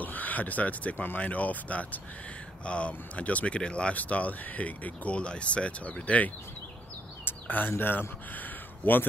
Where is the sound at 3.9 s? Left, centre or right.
Left.